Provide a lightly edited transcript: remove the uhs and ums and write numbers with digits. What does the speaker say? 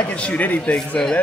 I can shoot anything, so that.